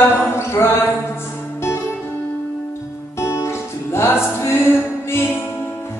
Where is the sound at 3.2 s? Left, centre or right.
Left.